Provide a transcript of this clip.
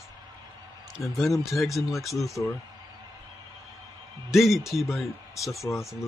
And Venom tags in Lex Luthor. DDT by Sephiroth and